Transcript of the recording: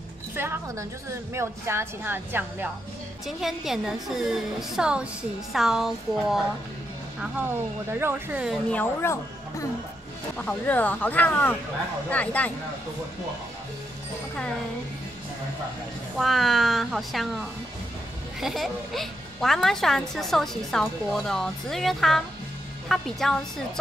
所以它可能就是没有加其他的酱料。今天点的是寿喜烧锅，然后我的肉是牛肉，哇，好热哦，好烫哦，大一袋。OK，哇，好香哦，嘿嘿，我还蛮喜欢吃寿喜烧锅的哦，只是因为它比较是。